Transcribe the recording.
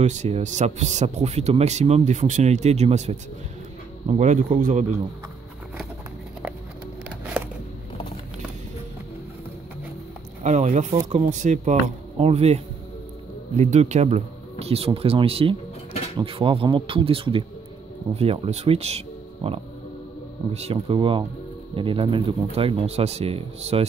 Ça profite au maximum des fonctionnalités du MOSFET. Donc voilà de quoi vous aurez besoin. Alors il va falloir commencer par enlever les deux câbles qui sont présents ici. Donc il faudra vraiment tout dessouder. On vire le switch, voilà. Donc ici on peut voir, il y a les lamelles de contact. Bon, ça c'est.